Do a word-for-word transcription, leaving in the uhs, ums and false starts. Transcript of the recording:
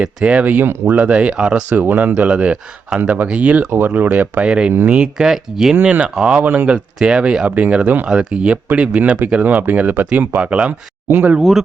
தேவையும் உள்ளதை அரசு உணர்ந்துள்ளது. அந்த வகையில் அவர்களுடைய பெயரை நீக்க என்னென்ன ஆவணங்கள் தேவை அப்படிங்கிறதும் அதுக்கு எப்படி விண்ணப்பிக்கிறதும் அப்படிங்கிறத பற்றியும் பார்க்கலாம். உங்கள் ஊருக்கு.